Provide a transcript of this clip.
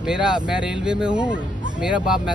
मैं रेलवे में हूँ, मेरा बाप।